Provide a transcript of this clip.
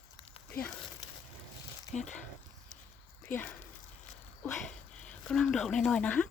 เพีย เห็ด เพีย โอ้ย กำลังดอกน้อยๆ นะ